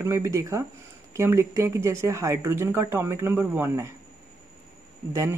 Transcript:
में भी देखा कि हम लिखते हैं कि जैसे हाइड्रोजन का एटॉमिक नंबर 1 है, then.